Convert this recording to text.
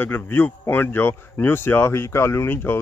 اگر ویو پوائنٹ جاؤ، نیو سیاکھ کالونی جاؤ۔